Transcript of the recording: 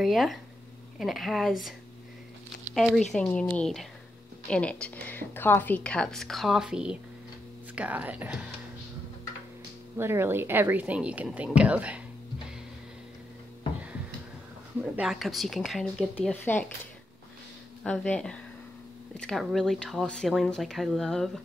Area, and it has everything you need in it. Coffee cups, coffee. It's got literally everything you can think of. I'm gonna back up so you can kind of get the effect of it. It's got really tall ceilings like I love.